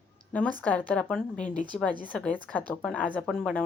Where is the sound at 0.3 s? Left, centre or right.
Centre.